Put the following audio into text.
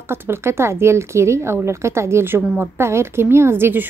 فقط بالقطع ديال الكيري أو القطع ديال الجبن المربع، غير الكمية غتزيدوا.